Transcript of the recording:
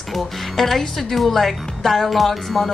School. And I used to do like dialogues, monologues.